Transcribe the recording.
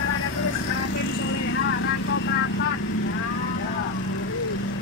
Ada tulis Batin Soleha, Rantau Prapat. Nah.